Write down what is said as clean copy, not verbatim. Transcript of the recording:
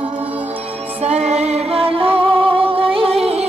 सर्वलोकैकनाथम्।